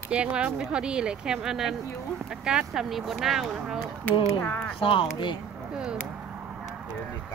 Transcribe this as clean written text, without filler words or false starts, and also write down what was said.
ແຈ້ງວ່າພໍດີແຫຼະ ແຄມອັນນັ້ນ ອາກາດຊ່ຳນີ້ບໍ່ໜາວນະເຮົາ. ເອີ ຊາວເດ້. ເອີ.